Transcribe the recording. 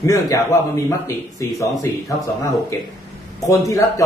เนื่องจากว่ามันมีมติ 424/2567 คนที่รับจ